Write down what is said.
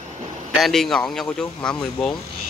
Đang đi ngọn nha cô chú, mã 14.